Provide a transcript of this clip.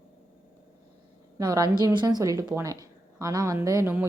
நான் ஒரு 5 நிமிஷம்னு சொல்லிட்டு போனேன். ஆனால் வந்து ரொம்ப.